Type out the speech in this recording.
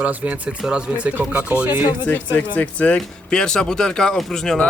Coraz więcej Coca-Coli. Cyk, cyk, cyk, cyk, cyk. Pierwsza butelka opróżniona.